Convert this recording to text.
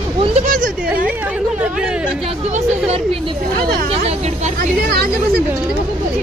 ಒಂದು ಬಸ್ ಜಗ್ಗು ಬಸ್ ಬರ್ಪಿಂದು.